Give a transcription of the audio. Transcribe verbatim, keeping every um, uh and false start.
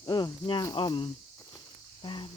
เออย่างอ้อม ป่า